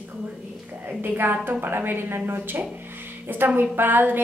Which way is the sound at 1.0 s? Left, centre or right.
Right.